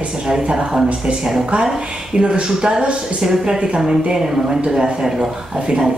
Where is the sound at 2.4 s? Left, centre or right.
Right.